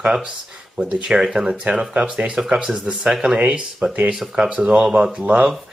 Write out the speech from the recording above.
Cups with the Chariot and the Ten of Cups. The Ace of Cups is the second ace, but the Ace of Cups is all about love.